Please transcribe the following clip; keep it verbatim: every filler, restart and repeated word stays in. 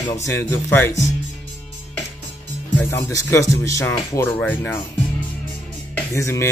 You know what I'm saying? Good fights. Like, I'm disgusted with Shawn Porter right now. Here's a man.